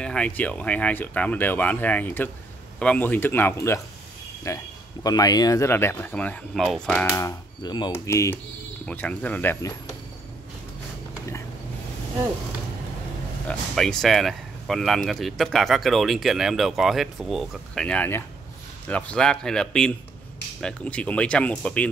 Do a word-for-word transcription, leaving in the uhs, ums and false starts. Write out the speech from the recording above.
hai triệu hay hai triệu tám đều bán theo hai hình thức. Các bác mua hình thức nào cũng được. Đây, một con máy rất là đẹp này các bạn này, màu pha giữa màu ghi màu trắng rất là đẹp nhé. Đó, bánh xe này, con lăn các thứ, tất cả các cái đồ linh kiện này em đều có hết, phục vụ cả nhà nhé. Lọc rác hay là pin. Đấy, cũng chỉ có mấy trăm một quả pin.